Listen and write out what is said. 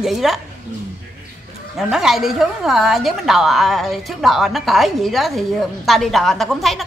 Vậy đó. Rồi nó ngay đi xuống dưới bến đò, xuống đò nó cởi gì đó thì người ta đi đò người ta cũng thấy nó.